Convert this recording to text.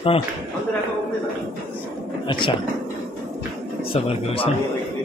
हाँ। अच्छा, सबर करो।